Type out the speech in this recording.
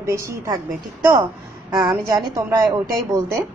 বেশি থাকবে, ঠিক তো? আমি জানি তোমরা ওইটাই বলতে।